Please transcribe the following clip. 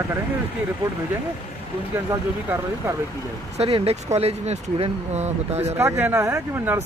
करेंगे, इसकी रिपोर्ट भेजेंगे, तो उनके अनुसार जो भी कार्रवाई की जाएगी। सर, ये इंडेक्स कॉलेज में स्टूडेंट बताया जा रहा है। इसका कहना है कि मैं नर्स।